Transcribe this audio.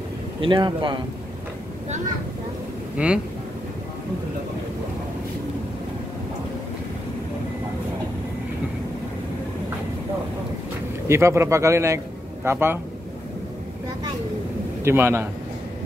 Ini apa? Hmm? Iva berapa kali naik kapal? Dua kali. Di mana?